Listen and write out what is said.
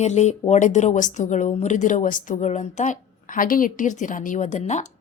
ಅಲ್ಲಿ ಒಡೆದಿರೋ ವಸ್ತುಗಳು, ಮುರಿದಿರೋ ವಸ್ತುಗಳು ಅಂತ ಹಾಗೆ ಇಟ್ಟಿರ್ತೀರ ನೀವು ಅದನ್ನು.